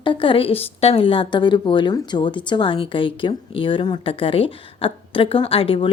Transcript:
മുട്ടക്കറി ഇഷ്ടമില്ലാത്തവർ പോലും ചോദിച്ച് വാങ്ങിക്കഴിക്കും ഈ ഒരു മുട്ടക്കറി. അത്രയ്ക്കും അടിപൊളി.